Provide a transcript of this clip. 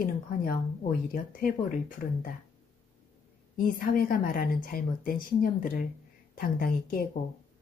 커녕 오히려 퇴보를 부른다. 이 사회가 말하는 잘못된 신념들을 당당히 깨고.